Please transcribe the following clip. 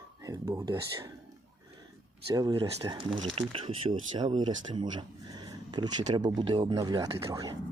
Як Бог дасть. Ця виросте, може, тут ось оця виросте, може. Коротше, треба буде обновляти трохи.